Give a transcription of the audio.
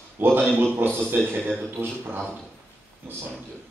Вот они будут просто стоять, хотя это тоже правда, на самом деле.